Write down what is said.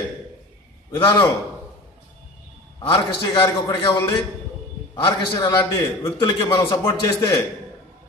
విధానం ఆర్ కృష్ణ గారికి ఒక్కడికే ఉంది. Are Krishna అలాంటి వ్యక్తులకి మనం సపోర్ట్ చేస్తే.